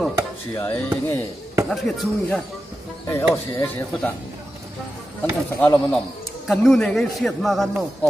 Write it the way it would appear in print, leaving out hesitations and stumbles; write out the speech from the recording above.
Hria e nge. Na hriat chung kha. E aw hria e hria khutah. Kan thawm sak a lawm an awm. Kan nu nei nge hriat hma khan maw.